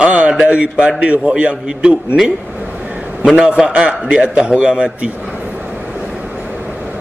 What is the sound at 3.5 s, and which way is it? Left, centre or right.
A man's voice, right.